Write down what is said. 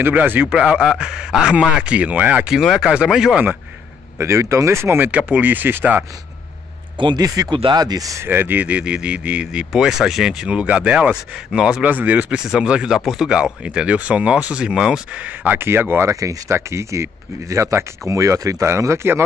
Do Brasil para armar aqui, não é? Aqui não é a casa da mãe Joana, entendeu? Então, nesse momento que a polícia está com dificuldades de pôr essa gente no lugar delas, nós brasileiros precisamos ajudar Portugal, entendeu? São nossos irmãos aqui agora, quem está aqui, que já está aqui como eu há 30 anos, aqui é.